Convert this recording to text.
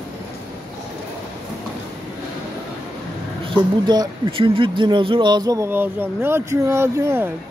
İşte bu da üçüncü dinozor. Ağza bak ağza. Ne açıyorsun ağzını?